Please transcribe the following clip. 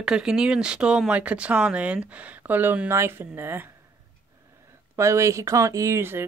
I can even store my katana in. Got a little knife in there. By the way, he can't use it.